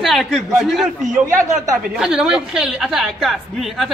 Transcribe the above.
Ataaya kër gi. Waaw, jugal fii, yow yaa gën a tapet yow. Xaju damay xelli ataaya kaas nii.